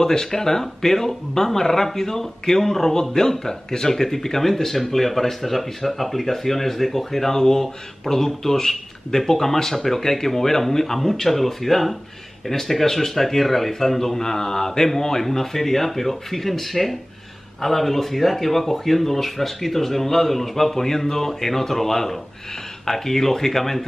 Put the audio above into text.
SCARA, pero va más rápido que un robot Delta, que es el que típicamente se emplea para estas aplicaciones de coger algo, productos de poca masa, pero que hay que mover a mucha velocidad. En este caso está aquí realizando una demo en una feria, pero fíjense a la velocidad que va cogiendo los frasquitos de un lado y los va poniendo en otro lado. Aquí, lógicamente,